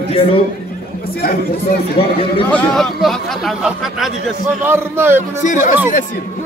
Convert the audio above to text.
ديالو الفرصة الكبار ديالو. سير سير سير.